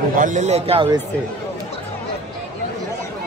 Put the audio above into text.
उभारलेले एका हवेसे.